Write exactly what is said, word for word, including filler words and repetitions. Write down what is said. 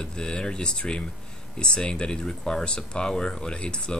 The energy stream is saying that it requires a power or a heat flow.